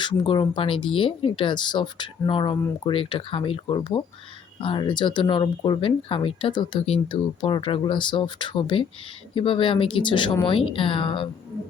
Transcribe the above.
গরম পানি দিয়ে একটা সফট নরম করে একটা খামির করব। আর যত নরম করবেন খামিরটা তত কিন্তু পরোটাগুলো সফট হবে। এভাবে আমি কিছু সময়।